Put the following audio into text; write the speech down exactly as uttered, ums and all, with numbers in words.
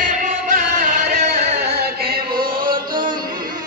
मुबारक है वो तुम।